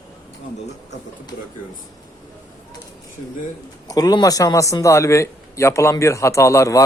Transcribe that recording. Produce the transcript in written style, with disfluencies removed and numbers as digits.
Mandalı kapatıp bırakıyoruz. Şimdi Kurulum aşamasında Ali Bey, yapılan bir hatalar var.